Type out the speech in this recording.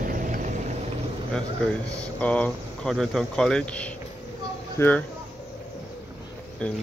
Yes guys, Codrington College here in